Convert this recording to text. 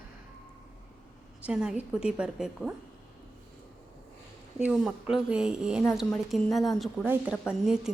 ಚೆನ್ನಾಗಿ ಕುದಿ ಬರಬೇಕು. ನೀವು ಮಕ್ಕಳಿಗೆ ಏನಾದರೂ ಮಾಡಿ ತಿನ್ನಲ್ಲ ಅಂದರೂ ಕೂಡ ಈ ಥರ ಪನ್ನೀರ್.